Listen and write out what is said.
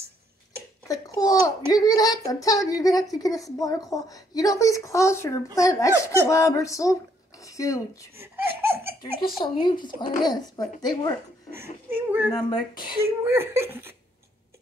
The claw. You're gonna have to, I'm telling you, you're gonna have to get a smaller claw. You know, these claws for the Planet Mexican Mom are so huge. They're just so huge is what it is, but they work. They work. They work.